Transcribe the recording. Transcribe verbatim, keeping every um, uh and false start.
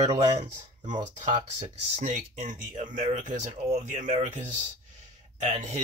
Fer-de-Lance, the most toxic snake in the Americas, in all of the Americas, and his.